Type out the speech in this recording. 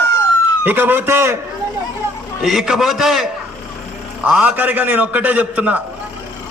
ఇకపోతే ఆఖరిగా నేను ఒక్కటే చెప్తున్నా.